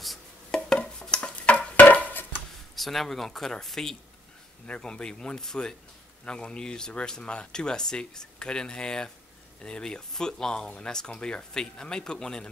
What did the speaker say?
So now we're going to cut our feet, and they're going to be 1 foot. And I'm going to use the rest of my 2x6, cut in half, and it'll be a foot long, and that's going to be our feet. And I may put one in the